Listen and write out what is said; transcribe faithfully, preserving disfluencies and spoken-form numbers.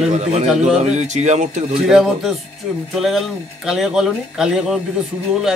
থেকে চালু হবে। যদি চিড়িয়ামোড় থেকে ধরি, চিড়িয়ামোড়তে চলে গেলেন কালিয়া কলোনি, কালিয়া কলোনি থেকে শুরু হলো।